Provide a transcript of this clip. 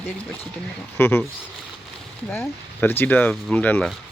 தேடி பறிச்சுட்டு வந்துடும். பறிச்சுட்டு வா.